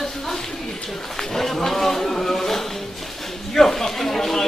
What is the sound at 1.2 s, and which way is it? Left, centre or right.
Speech, centre.